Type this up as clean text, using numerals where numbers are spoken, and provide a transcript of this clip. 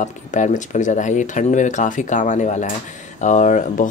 आपके पैर में चिपक जाता है। ये ठंड में काफ़ी काम आने वाला है और।